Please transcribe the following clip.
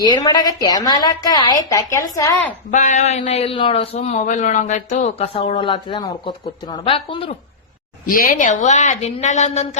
ಏನ್ ಮಾಡಾಕತ್ಯ ಮಾಲಕ್ಕ? ಆಯ್ತಾ ಕೆಲ್ಸ? ಬಾ ಯವ್ವ, ಇನ್ನ ಇಲ್ಲಿ ನೋಡು, ಸುಮ್ ಮೊಬೈಲ್ ನೋಡಂಗಾಯ್ತು, ಕಸ ಹೊಡಲಾತಿದ, ನೋಡ್ಕೋತ ಕೂತಿ ನೋಡು. ಬಾ ಕುಂದ್ರು. ಏನ್ ಯವ್ವ, ದಿನಾಲ ಒಂದೊಂದ್.